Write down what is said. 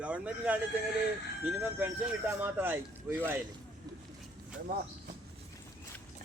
ഗവൺമെന്റിലാണെച്ചെങ്കിൽ minimum pension കിട്ടാൻ മാത്രമായി ഒഴിവായാലും.